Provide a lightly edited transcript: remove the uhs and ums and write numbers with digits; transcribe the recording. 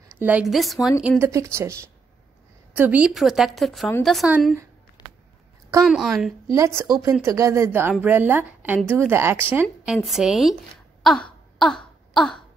like this one in the picture, to be protected from the sun. Come on, let's open together the umbrella and do the action and say, ah, ah, ah.